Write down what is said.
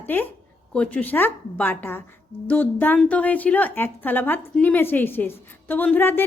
কচু শাক বাটা দুর্দান্ত হয়েছিল, এক থালা ভাত নিমেষেই শেষ। তো বন্ধুরা।